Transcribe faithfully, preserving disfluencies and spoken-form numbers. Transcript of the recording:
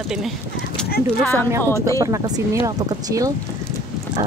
Ini. Dulu suami aku juga pernah kesini waktu kecil.